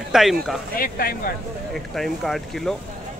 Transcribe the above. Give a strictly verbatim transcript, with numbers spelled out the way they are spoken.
Time का? एक time का। एक टाइम का आठ किलो।